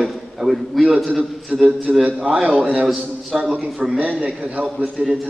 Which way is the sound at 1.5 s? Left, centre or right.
Right.